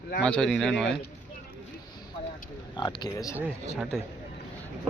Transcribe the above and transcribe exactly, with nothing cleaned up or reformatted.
মাছ হয়নি না নয়, আটকে গেছে রে ছাটে।